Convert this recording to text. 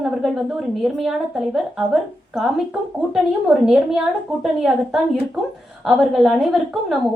அவர்கள் வந்து ஒரு நேர்மையான தலைவர். அவர் காமிக்கும் கூட்டணியும் ஒரு நேர்மையான கூட்டணியாகத்தான் இருக்கும். அவர்கள் அனைவருக்கும் நம்ம.